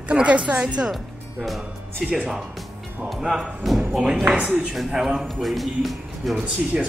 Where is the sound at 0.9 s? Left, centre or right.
Centre.